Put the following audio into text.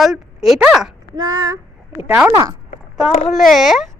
এটা? না। এটাও না। তাহলে?